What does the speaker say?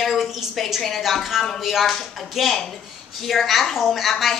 With EastBayTrainer.com, and we are again here at home at my